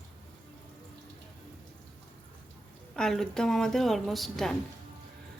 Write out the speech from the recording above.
আলুর দম আমাদের অলমোস্ট ডান।